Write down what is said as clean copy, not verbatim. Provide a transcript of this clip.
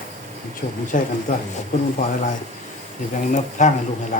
มีโชคมีชัยกันตัว ขอบคุณคุณพ่อหลายๆ ที่แบ่งแนวทางให้ลูกให้หลาน